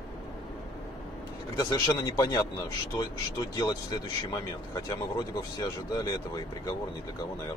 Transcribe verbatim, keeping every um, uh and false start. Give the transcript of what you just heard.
Когда совершенно непонятно, что, что делать в следующий момент. Хотя мы вроде бы все ожидали этого, и приговор ни для кого, наверное,